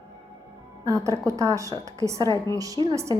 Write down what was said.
Трикотаж такий середньої щільності.